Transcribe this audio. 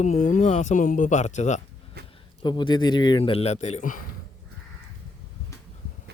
3 മാസം മുമ്പ് പറിച്ചതാ. ഇപ്പോൾ പുതിയ തിരി വീഴുണ്ട് എല്ലാത്തേലും.